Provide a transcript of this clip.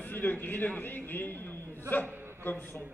Fille de gris, grise, comme son.